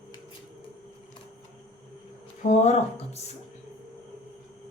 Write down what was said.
Four of Cups.